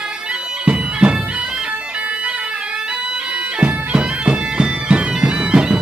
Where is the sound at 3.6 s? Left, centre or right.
Right.